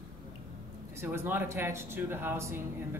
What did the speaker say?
So it was not attached to the housing in the